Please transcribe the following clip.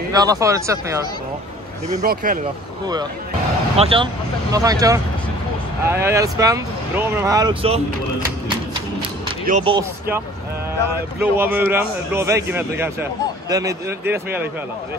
Vi har alla förutsättningar. Ja. Det blir en bra kväll idag. Oh, ja. Mackan, några tankar? Jag är jävligt spänd. Bra med de här också. Jobba Oska. Blåa muren, eller blåa väggen heter det kanske. Det är det som gäller ikväll. Alltså. Det är